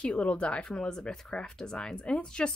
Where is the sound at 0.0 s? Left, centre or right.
Centre.